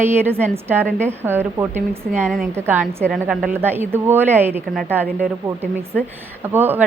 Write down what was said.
ഈ ഒരു സെൻസ്റ്റാറിന്റെ ഒരു പോട്ടി മിക്സ് ഞാൻ നിങ്ങൾക്ക് കാണിച്ചു തരാണ്. കണ്ടല്ലോ, ഇതുപോലെ ആയിരിക്കണം കേട്ടോ അതിന്റെ ഒരു പോട്ടി മിക്സ്. അപ്പോൾ.